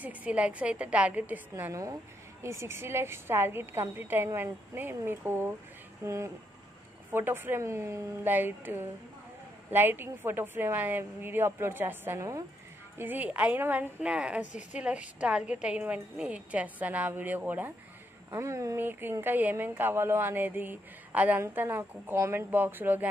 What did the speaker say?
60 ల్యాక్స్ అయితే టార్గెట్ ఇస్తున్నాను. ఈ 60 ల్యాక్స్ టార్గెట్ కంప్లీట్ అయిన వెంటనే మీకు photo frame lighting photo frame అనే వీడియో అప్లోడ్ చేస్తాను. ఇది అయిన వెంటనే 60 ల్యాక్స్ టార్గెట్ అయిన వెంటనే చేస్తాను ఆ వీడియో కూడా. మీకు ఇంకా ఏమేం కావాలో అనేది అదంతా నాకు కామెంట్ బాక్స్లో.